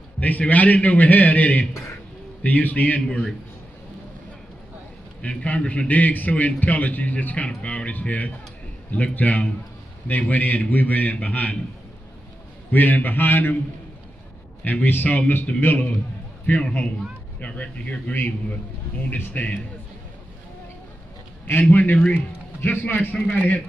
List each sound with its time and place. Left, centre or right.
0.2 s a man's voice: left
5.2 s a man's voice: centre
12.7 s a man's voice: left
14.6 s a man's voice: left
21.5 s a man's voice: left